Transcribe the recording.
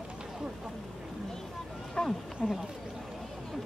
うん。